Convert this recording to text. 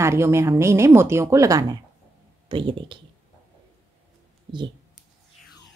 नारियों में हमने इन्हें मोतियों को लगाना है। तो ये देखिए, ये।